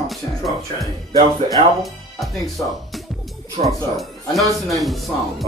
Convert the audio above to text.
Chain. Trump Chain. That was the album? I think so. Trump Chain. I know it's the name of the song.